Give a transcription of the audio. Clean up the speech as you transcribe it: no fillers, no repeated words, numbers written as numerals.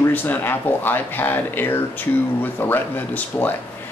Recently on Apple iPad Air 2 with a Retina display.